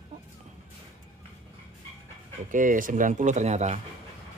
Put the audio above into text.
Oke, 90 ternyata.